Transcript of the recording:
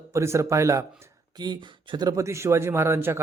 परिसर पाहिला की छत्रपती शिवाजी महाराजांच्या.